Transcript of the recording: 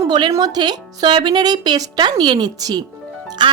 বোলের মধ্যে সয়াবিনের এই পেস্টটা নিয়ে নিচ্ছি।